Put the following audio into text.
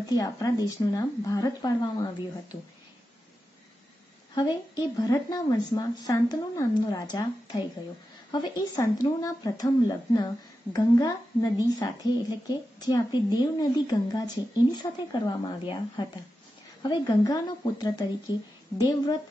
આપણા દેશનું નામ ભારત પાડવામાં આવ્યું હતું. હવે એ ભરતના વંશમાં શાંતનુ નામનો રાજા થઈ ગયો. હવે એ શાંતનુના પ્રથમ લગ્ન ગંગા નદી સાથે, એટલે કે જે આપણી દેવ નદી ગંગા છે એની સાથે કરવામાં આવ્યા હતા. હવે ગંગાનો પુત્ર તરીકે દેવવ્રત.